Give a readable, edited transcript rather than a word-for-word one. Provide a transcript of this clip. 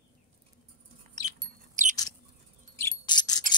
(no speech)